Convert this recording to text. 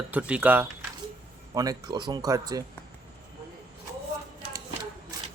টিকা অনেক অসংখ্য আছে।